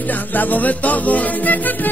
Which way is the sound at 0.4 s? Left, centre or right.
Left.